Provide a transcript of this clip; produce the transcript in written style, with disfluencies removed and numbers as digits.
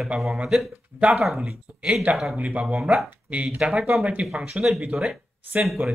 পাবো আমাদের ডাটাগুলি। এই ডাটাগুলি পাবো আমরা, এই ডাটাকে আমরা একটি ফাংশনের ভিতরে সেন্ড করে।